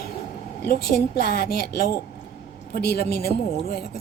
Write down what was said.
ลูกชิ้นปลาเนี่ยเรา พอดีเรามีเนื้อหมูด้วยแล้วก็